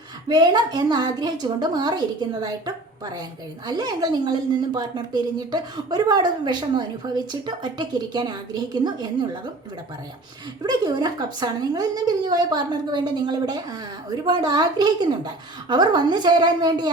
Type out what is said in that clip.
വേണം എന്ന് ആഗ്രഹിച്ചുകൊണ്ട് മാറിയിരിക്കുന്നതായിട്ട് പറയാൻ കഴിയുന്നു. അല്ലെങ്കിൽ നിങ്ങളിൽ നിന്നും പാർട്ട്ണർ പിരിഞ്ഞിട്ട് ഒരുപാട് വിഷമം അനുഭവിച്ചിട്ട് ഒറ്റയ്ക്കിരിക്കാൻ ആഗ്രഹിക്കുന്നു എന്നുള്ളതും ഇവിടെ പറയാം. ഇവിടെ queen of cups ആണ്. നിങ്ങളിൽ നിന്നും പിരിഞ്ഞു പോയ പാർട്ട്ണർക്ക് വേണ്ടി നിങ്ങളിവിടെ ഒരുപാട് ആഗ്രഹിക്കുന്നുണ്ട്. അവർ വന്നു ചേരാൻ വേണ്ടി.